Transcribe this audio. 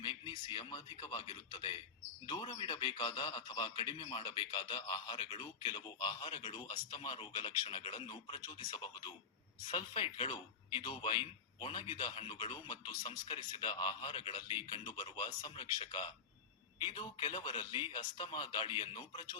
Magnesium ಅಧಿಕವಾಗಿರುತ್ತದೆ. ದೂರವಿಡಬೇಕಾದ ಅಥವಾ ಕಡಿಮೆ ಮಾಡಬೇಕಾದ ಆಹಾರಗಳು. ಕೆಲವು ಆಹಾರಗಳು ಅಸ್ತಮಾ ರೋಗಲಕ್ಷಣಗಳನ್ನು ಪ್ರಚೋದಿಸಬಹುದು. ಸಲ್ಫೈಟ್ಗಳು: ಇದು ವೈನ್, ಒಣಗಿದ ಹಣ್ಣುಗಳು ಮತ್ತು ಸಂಸ್ಕರಿಸಿದ ಆಹಾರಗಳಲ್ಲಿ ಕಂಡುಬರುವ ಸಂರಕ್ಷಕ. ಇದು ಕೆಲವರಲ್ಲಿ ಅಸ್ತಮಾ ದಾಳಿಯನ್ನು ಪ್ರಚೋದಿಸಬಹುದು.